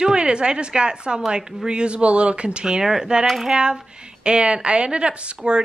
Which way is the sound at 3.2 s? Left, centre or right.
Centre.